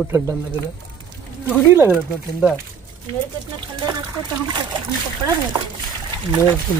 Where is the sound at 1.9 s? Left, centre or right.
Centre.